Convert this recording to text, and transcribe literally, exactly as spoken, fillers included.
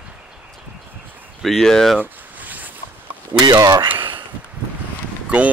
But yeah, we are going.